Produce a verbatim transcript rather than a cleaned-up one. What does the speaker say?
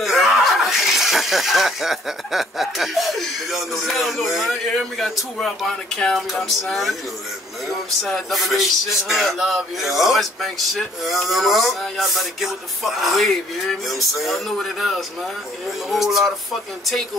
Y'all know that, man. Man. You hear me? Got two rap behind the camera, you know what I'm saying? Man. You know that, man. You know what I'm saying? Double A shit, hood love, you hear me? West Bank shit. You know what I'm saying? Y'all better get with the fucking wave, you hear me? You know what I'm saying? Y'all know what it is, man. You hear me? A whole lot of fucking takeover.